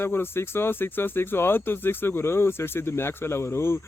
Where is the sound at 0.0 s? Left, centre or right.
Left.